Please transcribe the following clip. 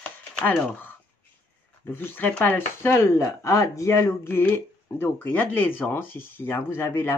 Alors, vous ne serez pas le seul à dialoguer. Donc, il y a de l'aisance ici. Hein. Vous avez la